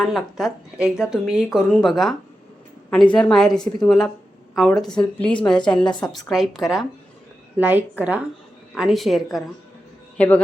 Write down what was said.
लागतात. एकदा तुम्ही करून बघा आणि जर माझ्या रेसिपी तुम्हाला आवडत असेल, प्लीज माझ्या चॅनलला सबस्क्राईब करा, लाईक करा आणि शेअर करा. हे बघा.